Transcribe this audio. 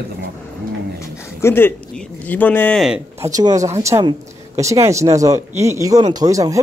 막 엉망해. 근데 이번에 다치고 나서 한참 그 시간이 지나서 이거는 더 이상